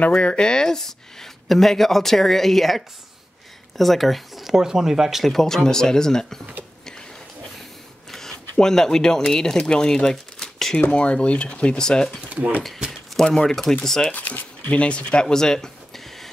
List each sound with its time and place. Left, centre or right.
0.0 s speech: left; by 5.3 s centre
5.3 s speech: centre
8.1 s speech: centre
12.3 s speech: right
13.1 s speech: centre
14.1 s speech: left; by 16.3 s centre